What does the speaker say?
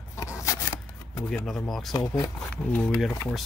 We'll get another Mox Opal. Ooh, we got a Force.